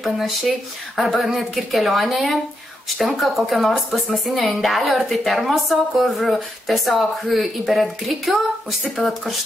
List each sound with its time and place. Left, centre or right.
0.9 s speech: centre